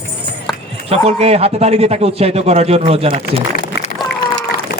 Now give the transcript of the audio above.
সকলকে হাতে তালি দিয়ে তাকে উৎসাহিত করার জন্য অনুরোধ জানাচ্ছি।